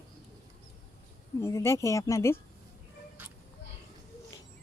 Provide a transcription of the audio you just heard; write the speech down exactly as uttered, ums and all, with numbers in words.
এই যে দেখে আপনাদের।